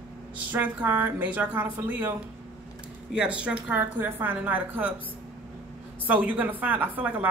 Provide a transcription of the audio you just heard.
Strength card, Major Arcana for Leo. You got a Strength card clarifying the Knight of Cups. So you're going to find, I feel like a lot